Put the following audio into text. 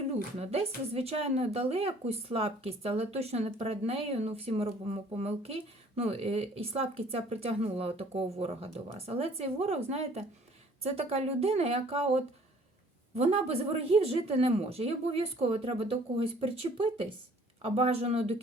Абсолютно. Десь ви, звичайно, дали якусь слабкість, але точно не перед нею. Ну, всі ми робимо помилки. Ну, і слабкість ця притягнула такого ворога до вас. Але цей ворог, знаєте, це така людина, яка от вона без ворогів жити не може. Їй обов'язково треба до когось причепитись, а бажано до.